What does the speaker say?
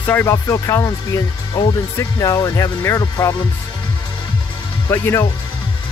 Sorry about Phil Collins being old and sick now and having marital problems. But you know,